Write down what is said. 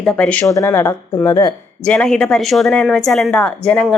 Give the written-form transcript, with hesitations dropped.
പരിശോധന നടക്കുന്നത്. ജനഹിത പരിശോധന എന്ന് വെച്ചാൽ എന്താ? ജനങ്ങൾ.